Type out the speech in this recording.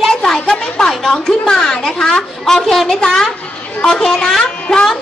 ได้ใจก็ไม่ปล่อยน้องขึ้นมานะคะ โอเคไหมจ๊ะ โอเคนะ พร้อม.